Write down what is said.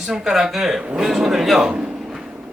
손가락을 오른손을요.